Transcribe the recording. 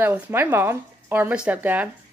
With my mom or my stepdad.